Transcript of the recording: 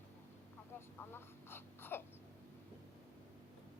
Kardeş, o nasıl tiptir?